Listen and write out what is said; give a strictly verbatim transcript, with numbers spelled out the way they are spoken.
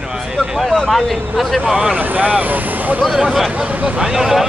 Bueno, Mati, hacemos. No, no estamos. Otra cosa, otra cosa.